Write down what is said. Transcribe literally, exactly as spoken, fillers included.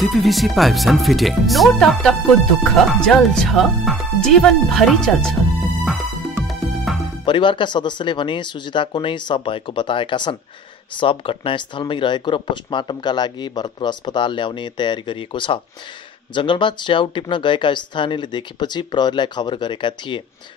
C P V C pipes and fittings. No टप टपको दुःख जल्छ, जीवनभरि चल्छ। परिवारका सदस्यले भने सुजिताको नै शव भएको बताएका छन्। शव घटनास्थलमै रहेको र पोस्टमार्टमका लागि भरतपुर अस्पताल ल्याउने तयारी गरिएको छ। जङ्गलमा च्याउ टिप्न गएका स्थानीयले देखेपछि प्रहरीलाई खबर गरेका थिए।